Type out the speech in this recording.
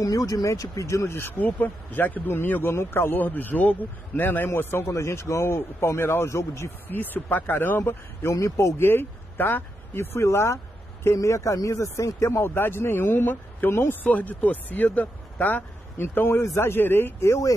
Humildemente pedindo desculpa, já que domingo, no calor do jogo, né, na emoção quando a gente ganhou o Palmeiral, jogo difícil pra caramba, eu me empolguei, tá? E fui lá, queimei a camisa sem ter maldade nenhuma, que eu não sou de torcida, tá? Então eu exagerei, eu errei.